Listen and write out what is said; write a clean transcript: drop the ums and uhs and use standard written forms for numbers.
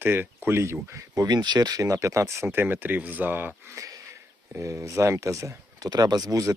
Колію, бо він ширший на 15 см за МТЗ. То треба звузити.